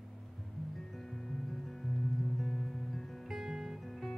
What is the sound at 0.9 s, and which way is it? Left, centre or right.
Music, centre.